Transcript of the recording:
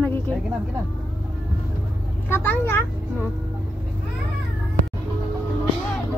Lagi Kinan, Kinan. Kapan ya?